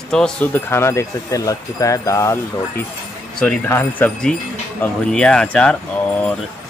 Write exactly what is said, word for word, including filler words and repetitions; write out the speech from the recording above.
तो शुद्ध खाना देख सकते हैं लग चुका है, दाल रोटी सॉरी दाल सब्जी और भुंजिया अचार और।